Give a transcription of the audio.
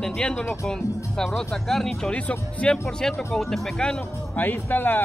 Atendiéndolo con sabrosa carne y chorizo 100% cojutepecano. Ahí está la